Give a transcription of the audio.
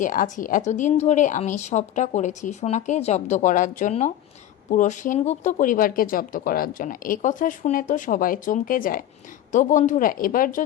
আছি। এতদিন ধরে আমি সবটা করেছি সোনাকে জব্দ করার জন্য, পুরো সেনগুপ্ত পরিবারকে জব্দ করার জন্য। এ কথা শুনে তো সবাই চমকে যায়। তো বন্ধুরা, এবার।